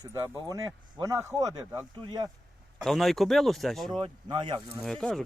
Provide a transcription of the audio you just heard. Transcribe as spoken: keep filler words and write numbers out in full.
Сюди, бо вони, вона ходить, але тут я Та вона і кобилу все ще. город. Ну а як же вона? Ну я кажу.